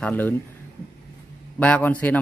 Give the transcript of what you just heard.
Khá lớn. Ba con C5.